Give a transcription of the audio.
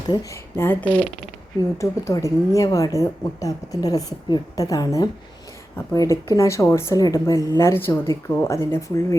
ഞാനിത് യൂട്യൂബ് തുടങ്ങിയ പാട് മുട്ടാപ്പത്തിന്റെ റെസിപ്പി ഇട്ടതാണ്. അപ്പോൾ ഇടയ്ക്ക് ഞാൻ ഷോർട്സെല്ലാം ഇടുമ്പോൾ എല്ലാവരും ചോദിക്കുമോ അതിന്റെ ഫുൾ.